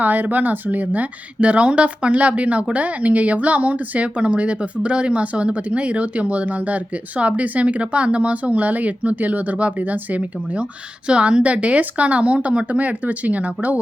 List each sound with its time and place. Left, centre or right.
0.0 s a woman's voice: right